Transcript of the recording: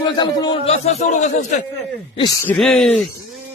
চালু তুলো, আস্তে আস্তে উঠো, আস্তে আস্তে। ইস রে।